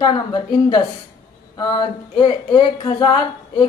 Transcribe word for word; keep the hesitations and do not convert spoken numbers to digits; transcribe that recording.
Number Indus एक हजार एक।